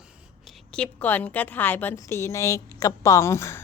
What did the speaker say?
คลิปก่อนก็ถ่ายบอนสีในกระป๋อง